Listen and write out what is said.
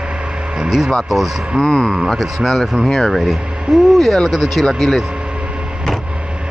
And these vatos, I could smell it from here already. Ooh, yeah, look at the chilaquiles.